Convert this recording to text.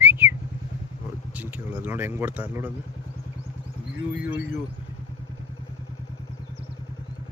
ಜಿಂಕೆಗಳಲ್ಲಿ ನೋಡಿ ಹೆಂಗೆ ಬರ್ತಾರೆ ನೋಡೋದು. ಅಯ್ಯೋ ಅಯ್ಯೋ ಅಯ್ಯೋ.